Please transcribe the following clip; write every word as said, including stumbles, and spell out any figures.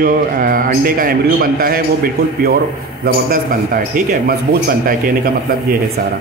जो अंडे का एम्ब्रियो बनता है वो बिल्कुल प्योर ज़बरदस्त बनता है, ठीक है, मजबूत बनता है, कहने का मतलब ये है सारा।